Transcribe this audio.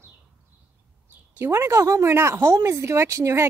Do you want to go home or not? Home is the direction you're heading.